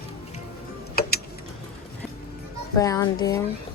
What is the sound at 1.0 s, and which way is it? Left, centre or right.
Tick-tock, left.